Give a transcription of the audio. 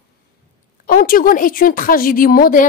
Antigone est une tragédie moderne.